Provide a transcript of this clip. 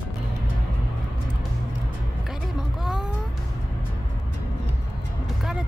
까레 먹어. 까레.